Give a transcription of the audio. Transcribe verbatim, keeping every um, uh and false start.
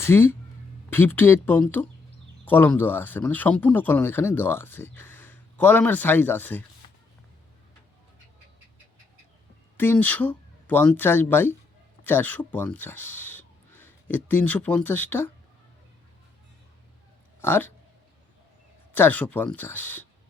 C fifty eight পর্যন্ত কলম দেওয়া আছে, মানে সম্পূর্ণ কলম এখানে দেওয়া আছে। কলমের সাইজ আছে তিনশো পঞ্চাশ বাই চারশো পঞ্চাশ। এই তিনশো পঞ্চাশটা আর চারশো পঞ্চাশ।